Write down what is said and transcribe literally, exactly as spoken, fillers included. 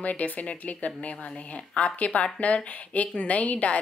में डेफिनेटली करने वाले हैं। आपके पार्टनर एक नई।